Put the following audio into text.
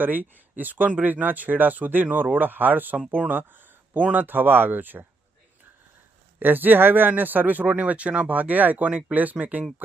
કરી ઇસ્કોન બ્રિજના છેડા સુધીનો રોડ હાલ સંપૂર્ણ પૂર્ણ થવા આવ્યો છે. એસજી હાઈવે અને સર્વિસ રોડની વચ્ચેના ભાગે iconic place making.